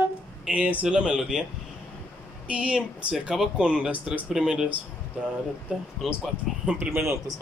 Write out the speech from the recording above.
Esa es la melodía. Y se acaba con las tres primeras, con las cuatro primeras notas.